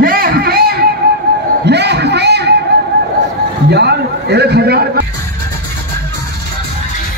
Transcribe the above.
यार 1000।